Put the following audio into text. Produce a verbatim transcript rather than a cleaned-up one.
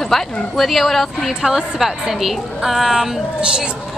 A button. Lydia, what else can you tell us about Cindy? Um, she's